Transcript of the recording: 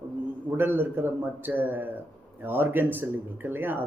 உடலில் இருக்கிற மற்ற ஆர்கன்ஸ் இருக்கு இல்லையா?